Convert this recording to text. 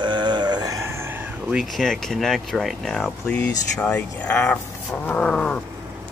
We can't connect right now. Please try.